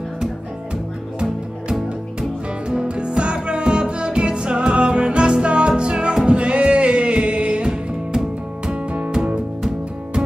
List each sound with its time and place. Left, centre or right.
2.7 s music: right